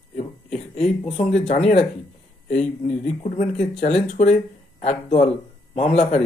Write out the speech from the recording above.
এই প্রসঙ্গে জানিয়ে রাখি, এই রিক্রুটমেন্টকে চ্যালেঞ্জ করে একদল মামলাকারী।